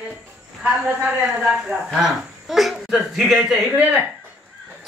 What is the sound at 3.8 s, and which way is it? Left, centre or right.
Speech, centre.